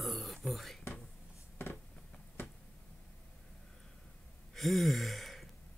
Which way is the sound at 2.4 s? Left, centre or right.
Left.